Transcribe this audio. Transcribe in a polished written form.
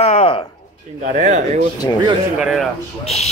Chingadera. It was real chingadera.